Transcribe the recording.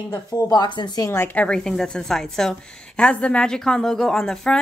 The full box and seeing like everything that's inside. So it has the MagicCon logo on the front.